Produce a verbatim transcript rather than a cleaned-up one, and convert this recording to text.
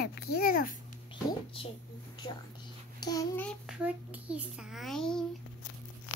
A beautiful picture you drawn. Can I put the sign?